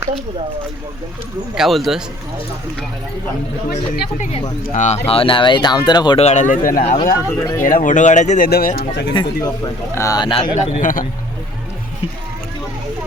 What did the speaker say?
काय बोलतोस? हा हा, नाही भाई, थांबतो ना, फोटो काढायला येतो ना. हा बघा, याला फोटो काढायचे देतो मी. हा ना.